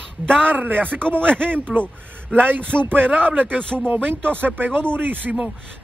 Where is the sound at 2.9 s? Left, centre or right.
Right.